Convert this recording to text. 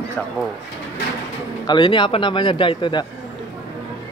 Jamu. Kalau ini apa namanya, Da, itu, Da?